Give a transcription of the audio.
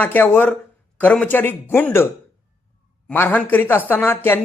नाक्यावर कर्मचारी गुंड मारहाण करीत असताना त्यांनी.